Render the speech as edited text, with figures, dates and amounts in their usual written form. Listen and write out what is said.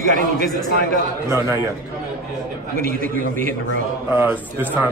You got any visits lined up? No, not yet. When do you think you're going to be hitting the road? This time.